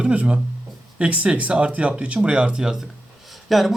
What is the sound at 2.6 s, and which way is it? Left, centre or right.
Speech, centre.